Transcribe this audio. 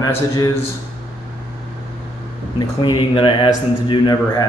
Messages and the cleaning that I asked them to do never happened.